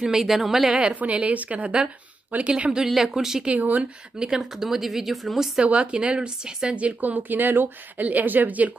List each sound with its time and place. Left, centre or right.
0.0 s a woman's voice: centre
0.9 s a woman's voice: right
2.3 s speech: right
2.8 s a woman's voice: centre
3.4 s speech: right
4.2 s speech: centre
5.6 s speech: right